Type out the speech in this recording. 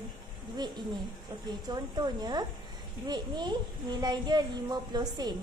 Duit ini. Okey, contohnya duit ni nilai dia 50 sen.